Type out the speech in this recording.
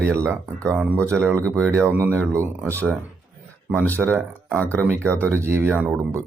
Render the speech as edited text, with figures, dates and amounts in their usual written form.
അല്ല, കാണുമ്പോൾ ചിലകൾക്ക് പേടിയാവുന്നേ ഉള്ളൂ. പക്ഷെ മനുഷ്യരെ ആക്രമിക്കാത്തൊരു ജീവിയാണ് ഉടുമ്പ്.